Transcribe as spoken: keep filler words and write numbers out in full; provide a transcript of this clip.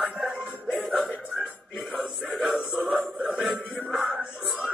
They love it because they guzzle up the menu.